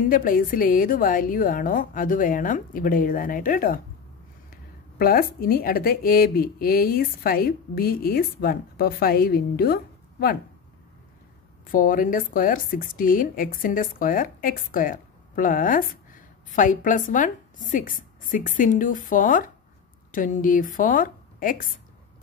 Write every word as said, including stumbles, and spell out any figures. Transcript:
പ്ലേസിൽ ഏത് വാല്യൂ ആണോ അത് വേണം ഇവിടെ എഴുതാനായിട്ട് കേട്ടോ. പ്ലസ് ഇനി അടുത്ത A B, A is five, B is one. അപ്പോൾ five into one, ഫോറിന്റെ സ്ക്വയർ സിക്സ്റ്റീൻ, എക്സിന്റെ square x square, plus five plus one six, six into four twenty four x.